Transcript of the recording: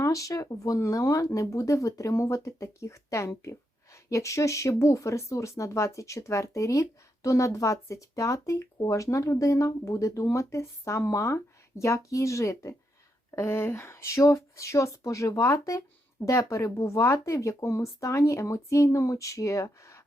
Наше, воно не буде витримувати таких темпів. Якщо ще був ресурс на 24 рік, то на 25-й кожна людина буде думати сама, як їй жити, що споживати, де перебувати, в якому стані, емоційному чи